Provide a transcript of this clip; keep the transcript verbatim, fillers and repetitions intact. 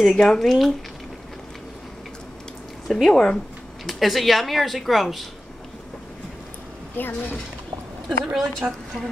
Is it yummy? It's a mealworm. Is it yummy or is it gross? Yummy. Is it really chocolate covered?